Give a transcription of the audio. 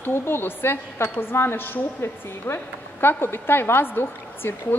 Tubuluse, takozvane šuplje cigle, kako bi taj vazduh cirkulisao.